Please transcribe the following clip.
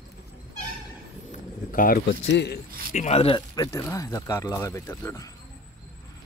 ఇది కారుకు వచ్చి ఈ మాదిరి పెట్టారు. ఇదో కారు లాగా పెట్టారు చూడండి.